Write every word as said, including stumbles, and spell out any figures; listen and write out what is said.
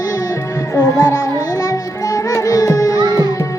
उभा राहिला विटेवरी.